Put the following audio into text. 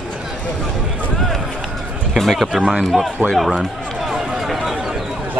Can't make up their mind what play to run.